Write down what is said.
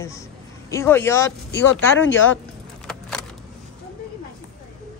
이거 엿, 이거 다른 엿. 쫀득이 맛있어요.